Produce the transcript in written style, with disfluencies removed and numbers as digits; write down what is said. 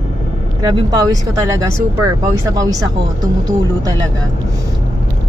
Grabe yung pawis ko talaga. Super. Pawis na pawis ako. Tumutulo talaga.